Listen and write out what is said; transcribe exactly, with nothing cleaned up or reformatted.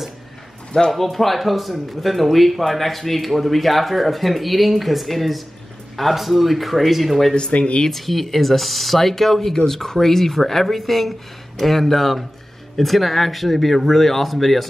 That we'll probably post in, within the week, probably next week or the week after, of him eating, because it is absolutely crazy the way this thing eats. He is a psycho. He goes crazy for everything, and um, it's gonna actually be a really awesome video.